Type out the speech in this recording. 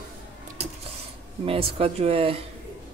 मैं इसका जो है।